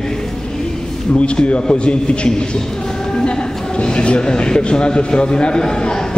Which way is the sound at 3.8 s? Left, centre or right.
Left.